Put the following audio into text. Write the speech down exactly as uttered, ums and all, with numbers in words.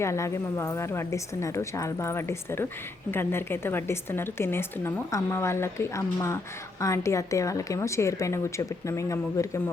అలాగే మా బావగారు వడ్డిస్తున్నారు, చాలా బాగా వడ్డిస్తారు. ఇంకా అందరికైతే వడ్డిస్తున్నారు, తినేస్తున్నాము. అమ్మ వాళ్ళకి, అమ్మ, ఆంటీ, అత్తయ్య వాళ్ళకేమో చైర్ పైన కూర్చోబెట్టినాము. ఇంకా ముగ్గురికి.